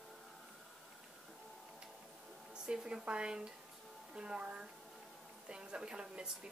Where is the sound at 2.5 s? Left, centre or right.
Centre.